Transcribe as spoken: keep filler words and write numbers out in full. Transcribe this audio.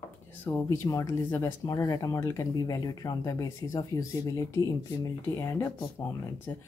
So which model is the best model? Data model can be evaluated on the basis of usability, implementability and performance.